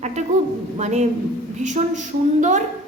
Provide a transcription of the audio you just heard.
একটা খুব মানে ভীষণ সুন্দর।